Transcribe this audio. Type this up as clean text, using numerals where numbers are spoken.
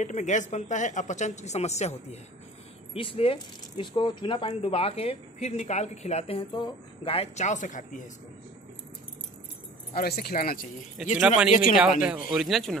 पेट में गैस बनता है, अपचन की समस्या होती है, इसलिए इसको चूना पानी डुबा के फिर निकाल के खिलाते हैं तो गाय चाव से खाती है इसको, और ऐसे खिलाना चाहिए। ये चूना पानी में क्या होता है? ओरिजिनल चूना?